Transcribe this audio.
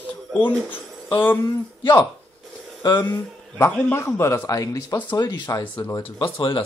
Und, ja, warum machen wir das eigentlich? Was soll die Scheiße, Leute? Was soll das?